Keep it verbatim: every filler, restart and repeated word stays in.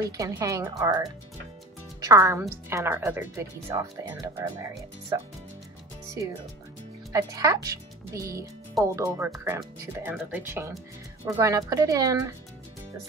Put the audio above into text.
We can hang our charms and our other goodies off the end of our lariat. So to attach the fold over crimp to the end of the chain, we're going to put it in this